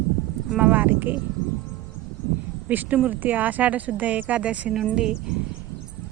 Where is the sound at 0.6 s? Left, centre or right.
Centre.